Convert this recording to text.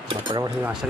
Ponemos encima.